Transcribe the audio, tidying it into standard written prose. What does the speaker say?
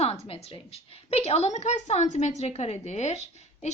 Santimetreymiş. Peki alanı kaç santimetre karedir?